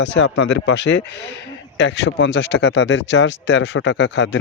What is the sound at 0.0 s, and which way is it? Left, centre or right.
Speech, left.